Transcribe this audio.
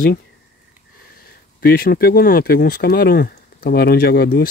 Peixe não pegou não, pegou uns camarão. Camarão de água doce.